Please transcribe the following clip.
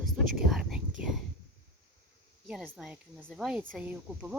Листочки гарненькі. Я не знаю, як він називається, я його купувала.